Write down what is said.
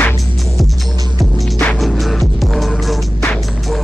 (no speech)